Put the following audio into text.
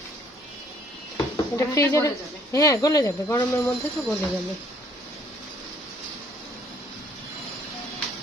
এটা ফ্রিজে, হ্যাঁ গলে যাবে, গরমের মধ্যে তো গলে যাবে।